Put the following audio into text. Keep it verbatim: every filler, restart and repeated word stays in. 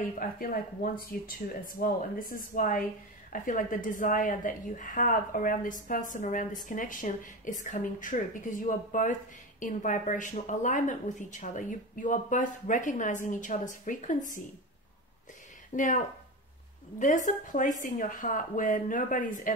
I feel like wants you to as well. And this is why I feel like the desire that you have around this person, around this connection is coming true, because you are both in vibrational alignment with each other. You, you are both recognizing each other's frequency. Now, there's a place in your heart where nobody's ever